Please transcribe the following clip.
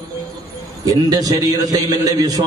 എന്റെ ശരീരത്തെയും എന്റെ വിശ്വാസ.